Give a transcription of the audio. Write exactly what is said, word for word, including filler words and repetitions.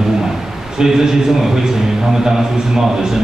不满，所以这些中委会成员，他们当初是冒着生。